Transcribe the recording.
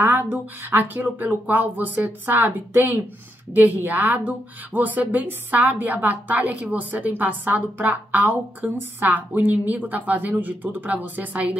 Aquilo pelo qual você, sabe, tem guerreado, você bem sabe a batalha que você tem passado para alcançar. O inimigo tá fazendo de tudo para você sair.